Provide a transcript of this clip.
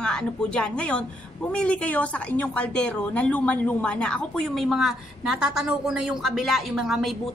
Ano po dyan. Ngayon, pumili kayo sa inyong kaldero na luman-luma na. Ako po yung may mga natatanaw ko na yung kabila, yung mga may butas.